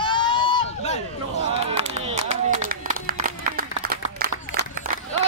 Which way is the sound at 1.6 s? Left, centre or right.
Centre.